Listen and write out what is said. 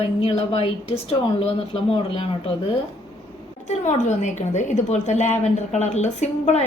ഭംഗിയുള്ള വൈറ്റ് സ്റ്റോണിൽ വന്നിട്ടുള്ള മോഡലാണ് കേട്ടോ അത്. അടുത്തൊരു മോഡൽ വന്നേക്കുന്നത് ഇതുപോലത്തെ ലാവൻഡർ കളറിൽ സിമ്പിൾ.